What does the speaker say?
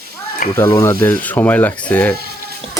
Total ওনাদের সময় লাগছে।